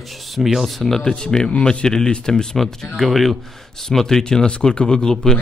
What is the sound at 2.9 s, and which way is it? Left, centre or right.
Speech, centre.